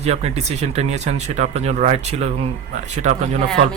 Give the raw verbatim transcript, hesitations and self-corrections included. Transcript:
যে আপনি ডিসিশনটা নিয়েছেন সেটা আপনার জন্য রাইট ছিল এবং সেটা আপনার জন্য ফল। হ্যাঁ, আমি।